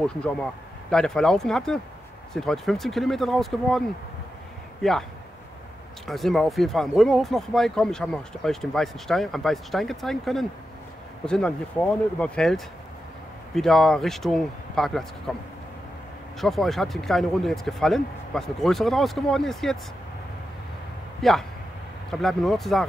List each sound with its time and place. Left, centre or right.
0.0 s speech: centre
6.0 s speech: centre
16.3 s speech: centre
21.2 s speech: centre